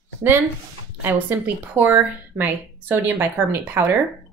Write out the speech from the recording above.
Then I will simply pour my sodium bicarbonate powder.